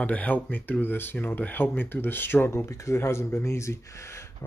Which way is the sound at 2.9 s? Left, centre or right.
Left.